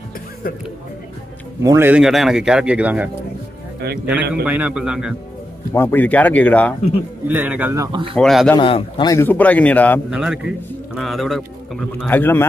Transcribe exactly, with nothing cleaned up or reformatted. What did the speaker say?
மூணுல எதுவும் கேட்டால் எனக்கு கேரட் கேக்கு தாங்க. எனக்கும் பைனாப்பிள் தாங்க. இது கேரட் கேக்குடா? இல்ல, எனக்கு அதுதான். உனக்கு அதானா? ஆனா இது சூப்பரா இருக்குனியடா. நல்லா இருக்கு. ஆனா அதோட கம்பேர் பண்ணா ஆக்சுவலாக.